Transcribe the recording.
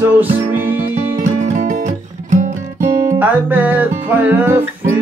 So sweet. I met quite a few.